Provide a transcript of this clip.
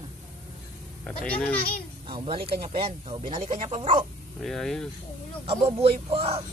Patay na. Oh, balikan niya pa yan. Oh, binalikan niya pa, bro. Ayun, ayun. Aba, buhay pa.